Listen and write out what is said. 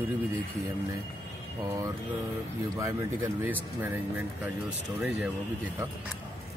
भी देखी है हमने और ये biomedical waste management का जो स्टोरेज है वो भी देखा।